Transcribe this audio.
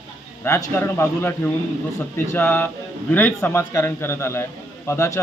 राजकारण बाजूला ठेवून जो सत्तेच्या विरहित समाजकारण करत आला आहे, पदाच्या.